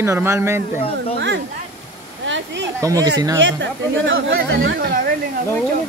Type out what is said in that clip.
Normalmente. Normal. Ah, sí. ¿Cómo que sin nada? Dieta, tenía una moto.